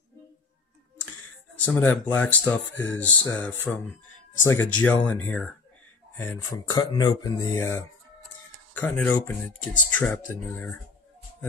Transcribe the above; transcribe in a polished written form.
Some of that black stuff is from, it's like a gel in here, and from cutting it open, it gets trapped into there.